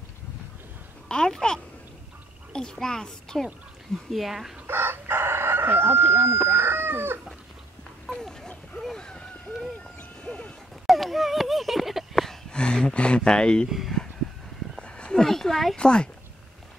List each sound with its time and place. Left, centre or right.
1.0 s a child's voice: centre
4.1 s speech: centre
4.6 s chicken: right
6.1 s speech: right
8.1 s a sound: centre
9.9 s music: left
10.9 s a sound: centre
12.4 s speech: centre
13.7 s speech: centre
14.8 s a sound: centre
15.2 s a child's voice: centre